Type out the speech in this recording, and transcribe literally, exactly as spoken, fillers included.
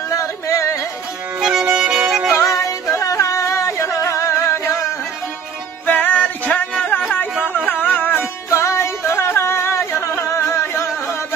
Ellerimi ay ay ay, belki ay balam, ay ay ay.